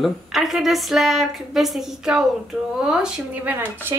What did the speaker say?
Arkadaşlar, 45 dakika oldu. Şimdi ben açayım.